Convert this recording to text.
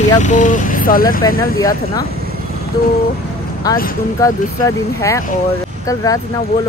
भैया को solar panel दिया था ना, तो आज उनका दूसरा दिन है और कल रात ना वो।